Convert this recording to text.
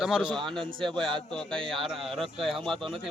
તમારું શું? આનંદ છે ભાઈ, આજ તો કઈ હરખ કઈ હમાતો નથી.